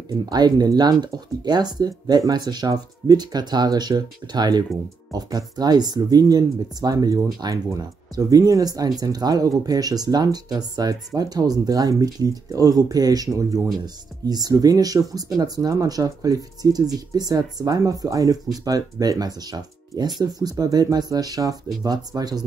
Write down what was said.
Im eigenen Land auch die erste Weltmeisterschaft mit katarischer Beteiligung. Auf Platz 3 ist Slowenien mit 2 Millionen Einwohnern. Slowenien ist ein zentraleuropäisches Land, das seit 2003 Mitglied der Europäischen Union ist. Die slowenische Fußballnationalmannschaft qualifizierte sich bisher zweimal für eine Fußball-Weltmeisterschaft. Die erste Fußball-Weltmeisterschaft war